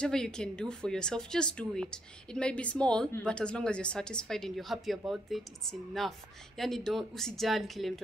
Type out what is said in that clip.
Whatever you can do for yourself, just do it. It might be small, but as long as you're satisfied and you're happy about it, it's enough. Yani don't, usijali kile mtu.